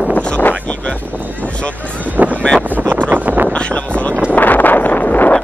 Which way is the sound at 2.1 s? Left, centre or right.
Right.